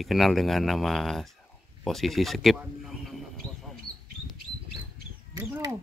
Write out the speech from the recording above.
Dikenal dengan nama posisi skip.